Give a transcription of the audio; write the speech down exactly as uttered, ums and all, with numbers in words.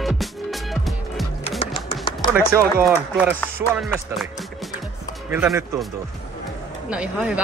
Onneksi olkoon, tuore Suomen mestari. Kiitos. Miltä nyt tuntuu? No ihan hyvä.